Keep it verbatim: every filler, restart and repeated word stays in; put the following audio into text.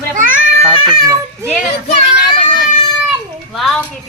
खातच नाही. जे घरी नाही बनवत. वाव, किती.